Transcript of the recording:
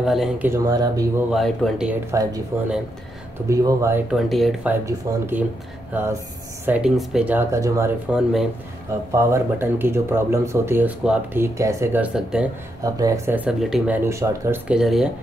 वाले हैं कि जो हमारा Vivo Y28 5G phone है, तो Vivo Y28 5G phone की सेटिंग्स पे जाकर जो हमारे फ़ोन में पावर बटन की जो प्रॉब्लम्स होती है उसको आप ठीक कैसे कर सकते हैं अपने accessibility menu shortcuts के ज़रिए।